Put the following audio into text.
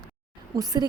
ఉసిరి.